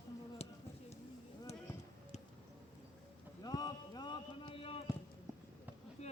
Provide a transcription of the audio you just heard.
Evet. Yap, yap, hemen yap.